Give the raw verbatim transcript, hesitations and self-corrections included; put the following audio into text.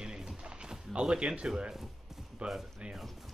Meaning. I'll look into it, but you know.